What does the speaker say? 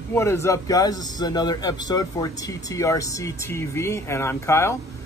What is up, guys? This is another episode for TTRC TV, and I'm Kyle.